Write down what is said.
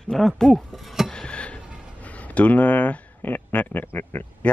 Nou, poeh. Toen, ja, nee. Ja.